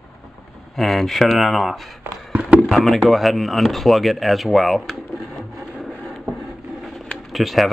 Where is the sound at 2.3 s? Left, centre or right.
Right.